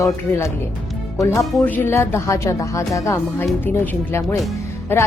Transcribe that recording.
Lottery लागली आहे. कोल्हापूर जिल्ह्यात 10च्या 10 जागा महायुतीनं जिंकल्यामुळे.